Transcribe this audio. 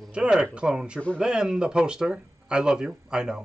Generic clone trooper. Then the poster. I love you. I know.